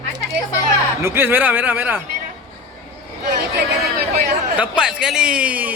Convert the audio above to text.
Atas ke bawah? Nukleus merah, merah, merah. Tepat sekali.